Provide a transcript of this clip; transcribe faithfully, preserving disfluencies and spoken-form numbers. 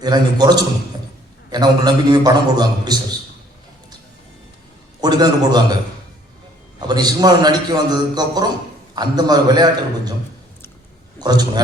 இதெல்லாம் நீங்கள் குறைச்சிக்கணும். ஏன்னா உங்களை நம்பி நீங்கள் பணம் போடுவாங்க, ப்ரொடியூசர்ஸ் கோடிக்கணக்கு போடுவாங்க. அப்போ நீ சினிமாவில் நடிக்க வந்ததுக்கப்புறம் அந்த மாதிரி விளையாட்டுகள் கொஞ்சம் குறைச்சிக்கணும்.